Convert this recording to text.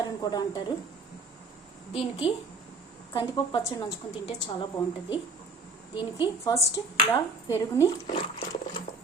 అని కూడా అంటారు. దీనికి కందిపప్పు పచ్చడి నంచుకుని తింటే చాలా బాగుంటుంది. దీనికి ఫస్ట్ ఇలా పెరుగుని.